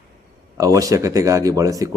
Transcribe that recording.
ಅವಶ್ಯಕತೆಗಾಗಿ ಬಳಸಿಕೊಳ್ಳ.